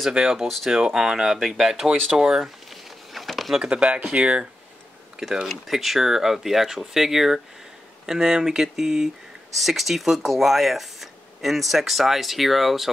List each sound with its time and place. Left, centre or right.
0.0 s speech: centre
2.7 s a sound: centre
3.5 s speech: centre
5.3 s speech: centre